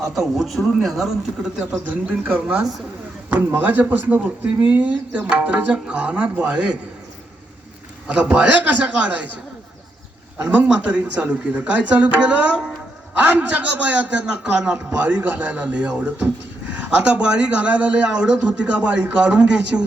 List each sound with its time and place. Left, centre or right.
0.3 s speech: centre
1.7 s a man's voice: right
8.0 s a man's voice: centre
10.4 s a man's voice: right